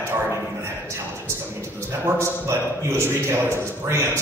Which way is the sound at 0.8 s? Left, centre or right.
Right.